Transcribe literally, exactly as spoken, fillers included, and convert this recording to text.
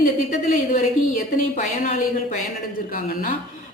இந்த திட்டத்தில் இதுவரைக்கும் எத்தனை பயனாளிகள் பயனடைஞ்சிருக்காங்கன்னா?